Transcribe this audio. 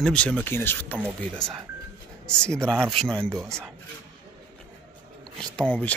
نبشه ما كايناش في الطوموبيل اصاحبي. السيد راه عارف شنو عنده اصاحبي. الطوموبيل.